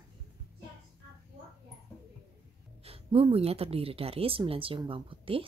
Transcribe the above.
Bumbunya terdiri dari 9 siung bawang putih,